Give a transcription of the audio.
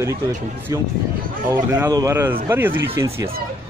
Delito de concusión, ha ordenado varias diligencias.